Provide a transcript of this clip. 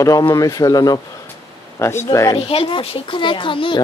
Og da må vi følge den opp Vi bør være restveien. Helt forsiktige. Kan jeg ta den ut?